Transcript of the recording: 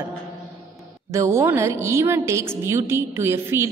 The owner even takes Beauty to a field.